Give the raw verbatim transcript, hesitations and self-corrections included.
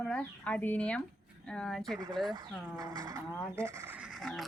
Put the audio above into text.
നമ്മളെ അഡീനിയം ചെടികൾ ആകെ.